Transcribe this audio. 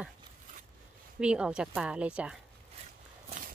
วิ่งออกจากป่าเลยจ้ะ